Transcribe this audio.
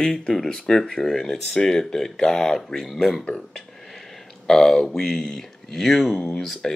Read through the scripture and it said that God remembered. We use a